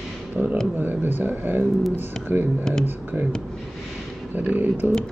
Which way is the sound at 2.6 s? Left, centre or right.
Centre.